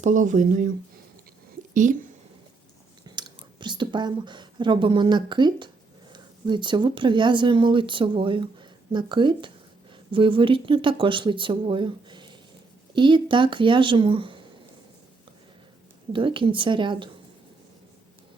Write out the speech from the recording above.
Половиною. І приступаємо. Робимо накид, лицьову пров'язуємо лицьовою, накид, виворітню також лицьовою. І так в'яжемо до кінця ряду.